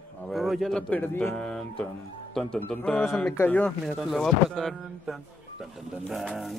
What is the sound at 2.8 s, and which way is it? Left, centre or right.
Speech, left.